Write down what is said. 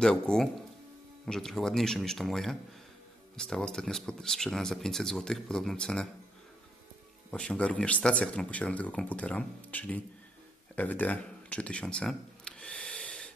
Pudełku, może trochę ładniejszym niż to moje. Została ostatnio sprzedana za 500 zł. Podobną cenę osiąga również stacja, którą posiadam do tego komputera, czyli FD 3000.